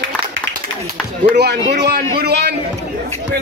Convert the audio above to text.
Good one, good one, good one.